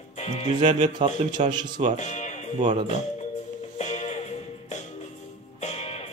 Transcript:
Güzel ve tatlı bir çarşısı var bu arada.